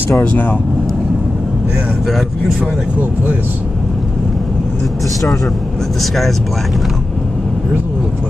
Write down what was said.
Stars now. Yeah, they're out of We can find a cool place. The stars are. The sky is black now. Here's a little place.